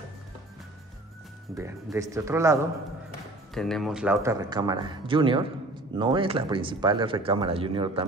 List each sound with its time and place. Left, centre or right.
1.6 s speech: centre